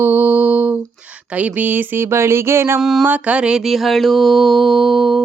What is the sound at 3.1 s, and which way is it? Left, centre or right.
Mantra, right.